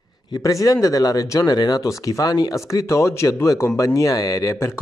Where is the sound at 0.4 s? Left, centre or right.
Left.